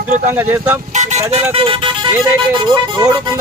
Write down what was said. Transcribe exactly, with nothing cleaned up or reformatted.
ఉధృతంగా చేస్తాం. ఈ ప్రజలకు ఏదైతే రో రోడ్డుకున్న.